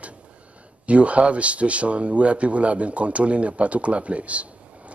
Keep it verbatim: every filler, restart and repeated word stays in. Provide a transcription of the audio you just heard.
You have a situation where people have been controlling a particular place.